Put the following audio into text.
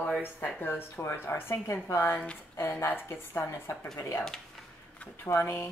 that goes towards our sinking funds, and that gets done in a separate video. So 20,